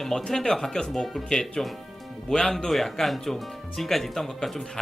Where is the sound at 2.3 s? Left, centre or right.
Left.